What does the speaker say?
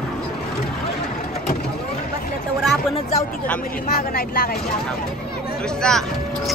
बसल्या तर आपणच जाऊ तिकडे, म्हणजे माग नाहीत लागायचे आपल्याला. कृष्णा.